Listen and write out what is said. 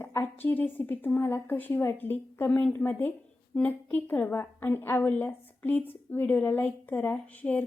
आजची रेसिपी तुम्हाला कशी वाटली कमेंटमध्ये नक्की कळवा आणि आवडल्यास प्लीज व्हिडिओला लाईक करा, शेअर.